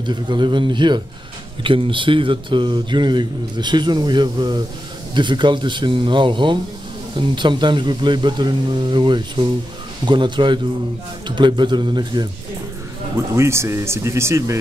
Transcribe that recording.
Difficult even here. You can see that during the season we have difficulties in our home, and sometimes we play better in away. So we're gonna try to play better in the next game. Oui, c'est difficile, mais.